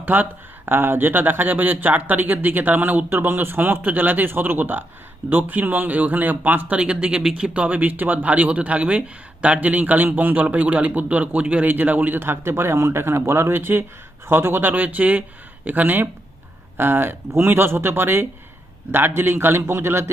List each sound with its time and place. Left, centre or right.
0.0 s speech: right
6.7 s speech: right
14.7 s speech: right
16.7 s speech: right